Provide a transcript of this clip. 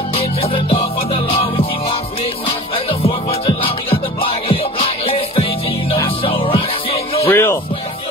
Just a dog for the law, we keep my flicks. Like the 4th of July, we got the block lit. Hit the stage and you know the show rock shit. Real.